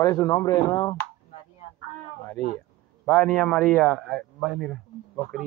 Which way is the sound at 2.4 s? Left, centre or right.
Right.